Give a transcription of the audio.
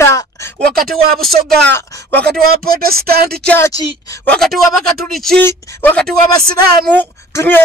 Wakati wa Busoga, wakati wa Protestant Church, wakati wa Bakatuliki, wakati wa Basiraamu.